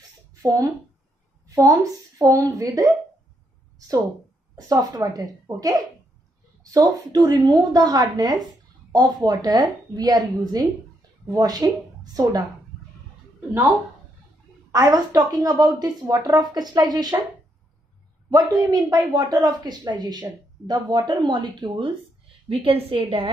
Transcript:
Forms foam with soap, soft water. Okay. So to remove the hardness of water, we are using washing soda. Now I was talking about this water of crystallization. What do you mean by water of crystallization? The water molecules, we can say that.